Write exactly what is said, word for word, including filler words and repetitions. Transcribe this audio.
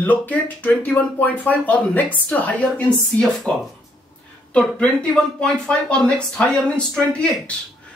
Locate twenty-one point five or next higher in C F column. So twenty-one point five or next higher means twenty-eight.